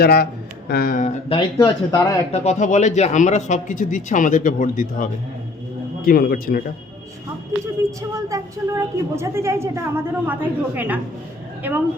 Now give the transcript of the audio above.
যারা দায়িত্ব আছে তারা একটা কথা বলে যে আমরা সব কিছু দিচ্ছি, আমাদেরকে ভোট দিতে হবে। কি মনে করছেন এটা? সব কিছু দিচ্ছে বলতে অ্যাকচুয়ালি ওরা কি বোঝাতে চাইছে এটা আমাদেরও মাথায় ঢোকে না। এবং